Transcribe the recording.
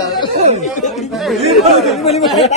Lima, lima.